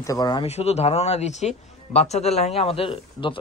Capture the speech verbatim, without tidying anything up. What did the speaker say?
নিতে পারেন। আমি শুধু ধারণা দিচ্ছি, বাচ্চাদের লেহেঙ্গা আমাদের।